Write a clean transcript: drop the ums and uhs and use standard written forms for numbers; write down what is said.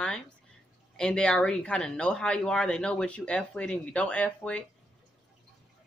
And they already kind of know how you are. They know what you F with and you don't F with.